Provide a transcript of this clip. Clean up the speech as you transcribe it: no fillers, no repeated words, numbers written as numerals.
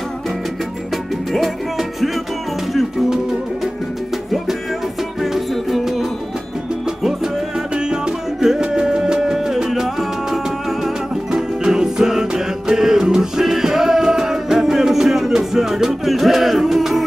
Vou contigo onde for, sou eu sou vencedor. Você é minha bandeira. Meu sangue é peruchiano. É peruchiano meu sangue, não tem jeito.